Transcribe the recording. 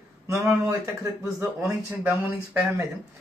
Normal mojito kırık buzlu. Onun için ben bunu hiç beğenmedim.